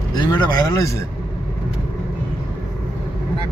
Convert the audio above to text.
এই মেয়েটা ভাইরাল হয়েছে।